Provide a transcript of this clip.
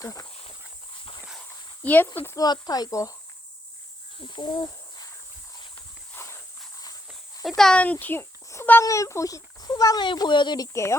ES 소나타 이거. 오. 일단 후방을 보여드릴게요.